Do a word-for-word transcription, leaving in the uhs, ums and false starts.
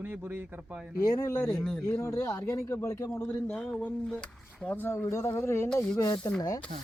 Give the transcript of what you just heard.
ಕುನಿ ಬುರಿ ಕರ್ಪ ಏನು? ಏನೂ ಇಲ್ಲ ರೀ. ಈಗ ನೋಡ್ರಿ, ಆರ್ಗ್ಯಾನಿಕ್ ಬಳಕೆ ಮಾಡೋದ್ರಿಂದ ಒಂದು ಹೋದ ವಿಡಿಯೋದಾಗ ಹೋದ್ರೆ ಏನ ಈಗ ಹೇಳ್ತೇನೆ.